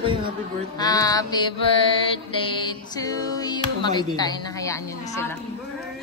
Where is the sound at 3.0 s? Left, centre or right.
Centre.